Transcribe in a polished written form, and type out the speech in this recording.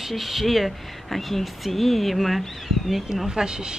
Xixi aqui em cima, Nick não faz xixi.